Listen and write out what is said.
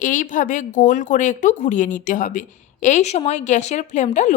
এইভাবে গোল করে একটু ঘুরিয়ে নিতে হবে। এই সময় গ্যাসের ফ্লেমটা